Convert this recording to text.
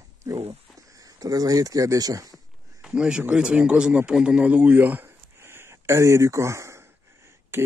Jó. Tehát ez a hét kérdése. Na és akkor itt vagyunk azon a ponton, ahol újra elérjük a